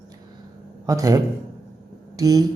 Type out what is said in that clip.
অতএব টি।